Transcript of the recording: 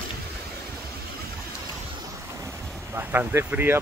Bastante fría.